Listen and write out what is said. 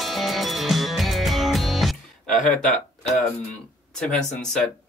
I heard that Tim Henson said